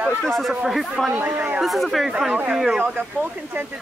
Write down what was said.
This is a very funny view. They all got full contented.